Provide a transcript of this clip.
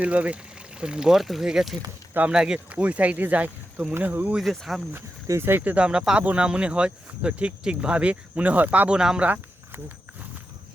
ভাবে তো গর্ত হয়ে গেছে। তো আমরা আগে ওই সাইডে যাই। তো মনে হয় ওই যে সামনে, তো এই সাইডে তো আমরা পাবো না মনে হয়। তো ঠিকভাবে মনে হয় পাবো না আমরা। তো।